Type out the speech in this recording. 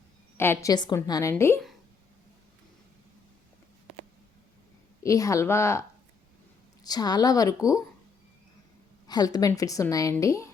Add చేసుకుంటున్నానండి. ఈ హల్వా చాలా వరకు హెల్త్ బెనిఫిట్స్ ఉన్నాయండి.